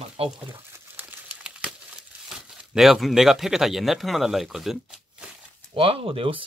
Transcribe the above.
아우, 허리야. 내가 팩을 다 옛날 팩만 달라 했거든. 와우, 네오스.